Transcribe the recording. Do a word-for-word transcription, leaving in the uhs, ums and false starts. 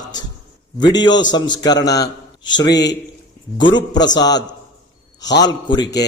Video ಸಂಸ್ಕರಣ ಶ್ರೀ ಗುರುಪ್ರಸಾದ್ ಹಾಲ್ಕುರಿಕೆ.